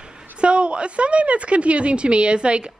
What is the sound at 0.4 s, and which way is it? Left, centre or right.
A woman's voice, right.